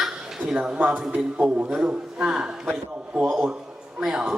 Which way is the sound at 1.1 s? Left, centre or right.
Right.